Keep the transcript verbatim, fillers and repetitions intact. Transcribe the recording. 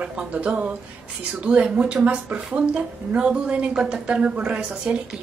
Respondo todo. Si su duda es mucho más profunda, no duden en contactarme por redes sociales que